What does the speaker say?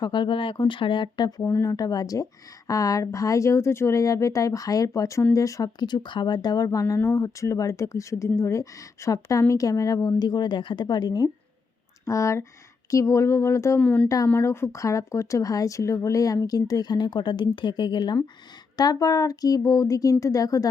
সকালবেলা এখন 8:30 8:45 বাজে। আর ভাই যেহেতু চলে যাবে, তাই ভাইয়ের পছন্দের সব কিছু খাবার দাবার বানানো হচ্ছিলো বাড়িতে কিছুদিন ধরে। সবটা আমি ক্যামেরা বন্দি করে দেখাতে পারিনি। আর কি বলবো বলো তো, মনটা আমারও খুব খারাপ করছে, ভাই ছিল বলেই আমি কিন্তু এখানে কটা দিন থেকে গেলাম। তারপর আর কি, বৌদি কিন্তু দেখো।